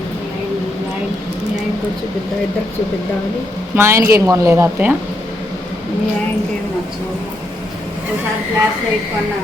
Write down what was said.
మీ ఆయన కూడా చూపిద్దాం, ఇద్దరికి చూపిద్దామని. మా ఆయనకి ఏం కొనలేదు అత్తయ్య? మీ ఆయనకి ఏం నచ్చవు. ఒకసారి ఫ్లాష్ లైట్ కొన్నా.